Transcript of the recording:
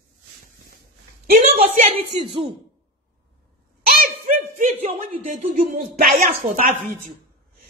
You no go see anything do. Every video when you dey do, you must bias for that video.